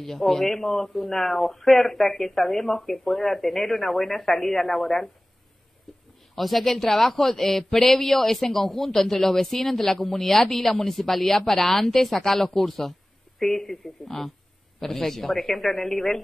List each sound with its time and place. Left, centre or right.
0.0 s speech: centre
1.0 s speech: left
1.3 s speech: centre
5.9 s a sound: centre
6.3 s speech: centre